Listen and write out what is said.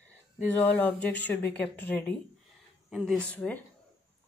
These all objects should be kept ready in this way.